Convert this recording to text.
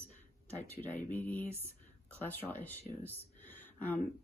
Type 2 diabetes, cholesterol issues.